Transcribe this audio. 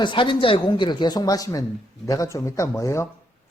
살인자의 공기를 계속 마시면 내가 좀 이따 뭐예요?